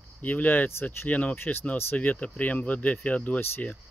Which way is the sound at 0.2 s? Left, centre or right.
Left.